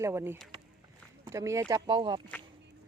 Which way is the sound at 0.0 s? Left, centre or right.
Centre.